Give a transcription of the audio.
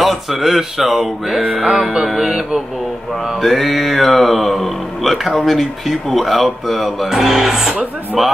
To this show, man. It's unbelievable, bro. Damn. Look how many people out there, like. Was this